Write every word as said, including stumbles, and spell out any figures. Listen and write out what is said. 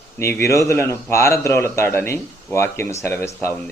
నీ విరోధులను పారద్రోలతాడని వాక్యము సెలవిస్తా ఉంది.